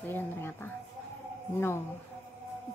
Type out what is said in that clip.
Dan ternyata no.